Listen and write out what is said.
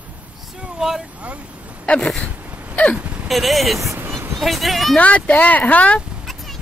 Sewer water. It is. Right there. Not that, huh?